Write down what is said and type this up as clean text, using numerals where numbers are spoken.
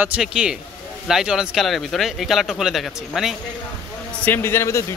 হচ্ছে কি light orange কালারের ভিতরে, এই কালারটা খুলে দেখাচ্ছি, মানে সেম ডিজাইনের ভিতরে।